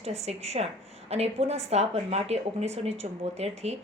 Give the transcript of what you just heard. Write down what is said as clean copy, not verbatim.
શિક્ષણ અને પુનઃસ્થાપન માટે 1974થી.